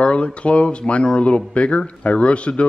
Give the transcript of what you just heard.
Garlic cloves, mine were a little bigger. I roasted those.